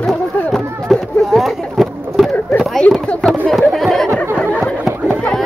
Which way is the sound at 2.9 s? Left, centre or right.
Left.